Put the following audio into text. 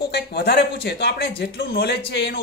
કંઈક વધારે પૂછે તો આપણે જેટલું નોલેજ છે એનો.